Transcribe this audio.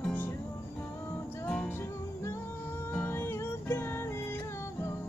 Don't you know you've got it all.